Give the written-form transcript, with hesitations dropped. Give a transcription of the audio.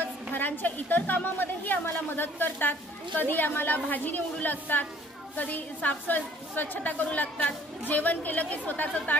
घरांच्या इतर कामामध्येही आम्हाला मदत करतात. कधी आम्हाला भाजी निवडू लागतात, कधी स्वच्छता करू लागतात. जेवण केलं की स्वतःचं ताट.